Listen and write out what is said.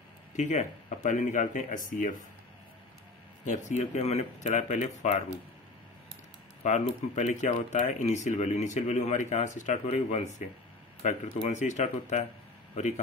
ठीक है, अब पहले निकालते हैं HCF। FCF के मैंने चला पहले for loop. For loop में पहले क्या होता है, initial value. Initial value हमारी कहाँ से स्टार्ट हो रही है, 1 से। फैक्टर तो 1 से स्टार्ट होता है, और ये।